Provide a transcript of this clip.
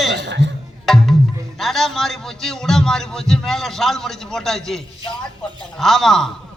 நட மாறி போச்சு, உட மாறி போச்சு, மேல ஷால் முடிச்சு போட்டாச்சு. ஷால் போட்டாங்க. ஆமா.